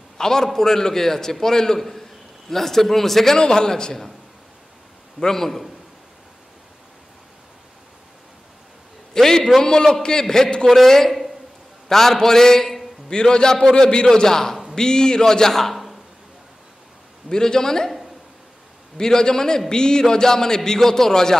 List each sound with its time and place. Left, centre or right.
0.2 s a man's voice: centre
3.3 s a man's voice: left
5.2 s a man's voice: centre
9.1 s a man's voice: centre
13.1 s a man's voice: left; by 15.8 s centre
17.3 s a man's voice: centre
18.9 s a man's voice: left